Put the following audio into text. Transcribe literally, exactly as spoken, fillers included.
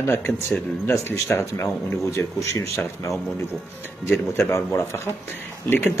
أنا كنت الناس اللي اشتغلت معاهم au niveau ديال coaching، واشتغلت معاهم au niveau ديال المتابعة والمرافقه، اللي كنت.